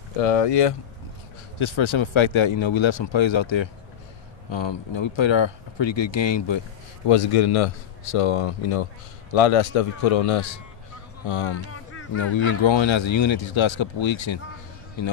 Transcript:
Yeah, just for the simple fact that, you know, we left some plays out there. You know, we played a pretty good game, but it wasn't good enough. So, you know, a lot of that stuff he put on us. You know, we've been growing as a unit these last couple of weeks, and, you know,